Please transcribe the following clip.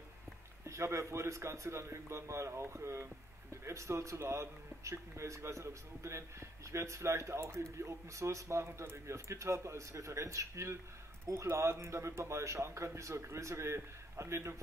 Ich habe ja vor, das Ganze dann irgendwann mal auch in den App Store zu laden, Chicken Maze, ich weiß nicht, ob ich es noch umbenenne. Ich werde es vielleicht auch irgendwie Open Source machen und dann irgendwie auf GitHub als Referenzspiel hochladen, damit man mal schauen kann, wie so eine größere Anwendung.